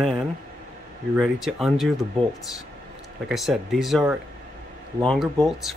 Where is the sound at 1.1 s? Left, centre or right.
Centre.